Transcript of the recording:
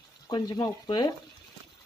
கொஞ்சமாக உப்பு.